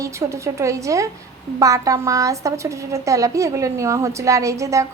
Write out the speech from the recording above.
এই ছোটো ছোটো এই যে বাটা মাছ, তারপর ছোটো ছোটো তেলাপি, এগুলো নেওয়া হচ্ছিলো। আর এই যে দেখো।